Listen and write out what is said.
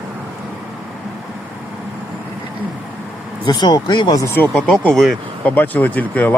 З усього Києва, з усього потоку ви побачили тільки.